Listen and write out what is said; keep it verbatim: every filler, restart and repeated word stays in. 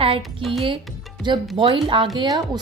Add किए। जब boil आ गया उस।